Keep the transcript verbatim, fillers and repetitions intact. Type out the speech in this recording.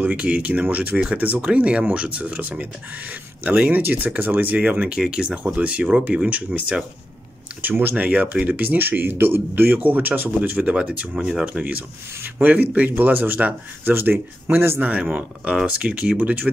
Чоловіки, які не можуть виїхати з України, я можу це зрозуміти. Але іноді це казали заявники, які знаходились в Європі і в інших місцях. Чи можна я прийду пізніше і до, до якого часу будуть видавати цю гуманітарну візу? Моя відповідь була завжди, завжди: ми не знаємо, скільки її будуть видавати.